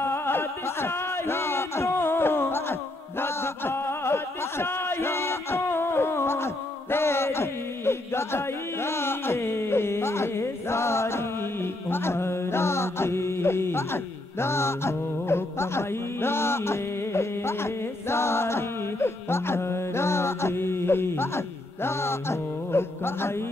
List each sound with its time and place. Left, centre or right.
0.0 s a sound: left
11.9 s mantra: left
14.4 s music: left
21.8 s mantra: left